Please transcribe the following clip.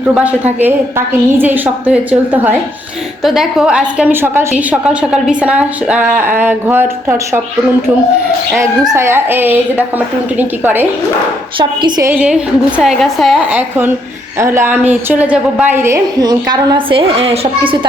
প্রবাসে থাকে তাকে নিজেই শক্ত হয়ে চলতে হয়। তো দেখো আজকে আমি সকাল সকাল সকাল বিছানা ঘর ঠর সব রুম টুম গুছায়া, এই যে দেখো আমার টুনটুনি কি করে, সব কিছু এই যে গুছায়া গাছায়া এখন হলো আমি চলে যাব বাইরে। কারণ আছে সব কিছু।